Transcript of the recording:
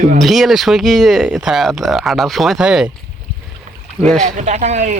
বিয়ের সময় কি আডার সময় থাকে? বেশ।